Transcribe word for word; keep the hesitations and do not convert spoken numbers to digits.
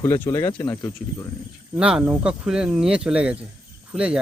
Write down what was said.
খুলে চলে গেছে না কেউ চুরি করে নিয়েছে? না, নৌকা খুলে নিয়ে চলে গেছে, খুলে যায়।